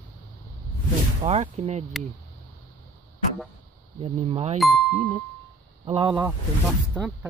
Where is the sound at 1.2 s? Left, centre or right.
Right.